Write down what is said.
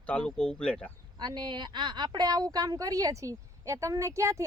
તાલુકો ઉપલેટા. અને આ આપણે આવું કામ કરીએ છીએ એ તમને ક્યાંથી?